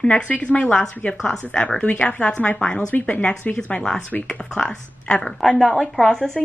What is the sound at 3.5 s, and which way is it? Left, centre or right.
A woman's voice, centre.